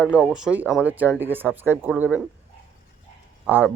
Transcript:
লাগলে অবশ্যই আমাদের চ্যানেলটিকে সাবস্ক্রাইব করে দেবেন। আর।